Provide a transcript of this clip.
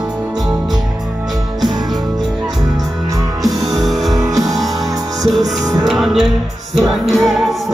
Se straně, straně.